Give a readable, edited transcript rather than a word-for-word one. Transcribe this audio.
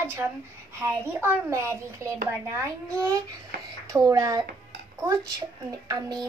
आज हम हैरी और मैरी के लिए बनाएंगे थोड़ा कुछ।